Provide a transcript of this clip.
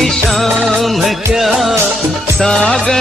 शाम है क्या सागर।